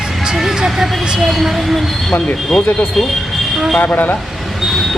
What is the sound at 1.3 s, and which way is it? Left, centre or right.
Speech, centre.